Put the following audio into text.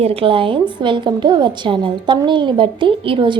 Dear clients, welcome to our channel. తమ్నైల్ని బట్టి ఈరోజు